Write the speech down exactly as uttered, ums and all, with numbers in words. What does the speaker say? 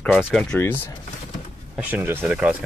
Cross countries. I shouldn't just say the cross country.